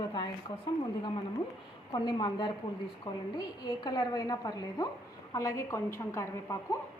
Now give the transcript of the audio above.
Oil కోసం ముందుగా మనము కొన్ని మందార పూలు తీసుకోవాలండి. ఏ కలర్ అయినా పర్లేదు. అలాగే కొంచెం కరివేపాకు.